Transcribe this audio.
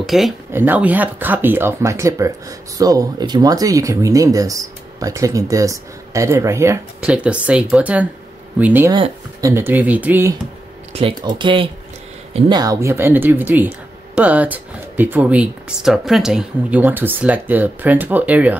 Okay, and now we have a copy of my Klipper. So if you want to, you can rename this by clicking this edit right here. Click the save button, rename it, Ender 3v3, click OK. And now we have Ender 3v3. But before we start printing, you want to select the printable area.